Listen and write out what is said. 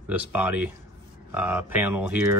This body panel here.